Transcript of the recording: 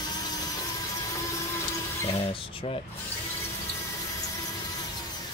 Fast track.